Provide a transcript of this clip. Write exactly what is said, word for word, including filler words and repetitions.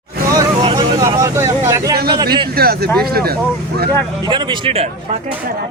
বিশ লিটার আছে, বিশ লিটার। এখানে বিশ লিটার।